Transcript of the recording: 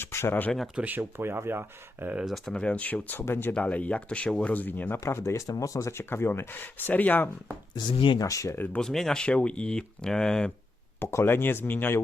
Przerażenia, które się pojawia, zastanawiając się, co będzie dalej, jak to się rozwinie. Naprawdę jestem mocno zaciekawiony. Seria zmienia się, bo zmienia się i pokolenie zmieniają.